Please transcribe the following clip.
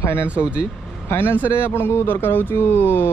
Finance ହେଉଛି। ଫାଇନାନ୍ସରେ ଆପଣଙ୍କୁ ଦରକାର ହେଉଛି।